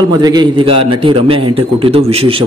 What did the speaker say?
ಮದುವೆಗೆ ಇದೀಗ ನಟಿ ರಮ್ಯಾ ಎಂಟ್ರಿ ಕೊಟ್ಟಿದ್ದು ವಿಶೇಷ.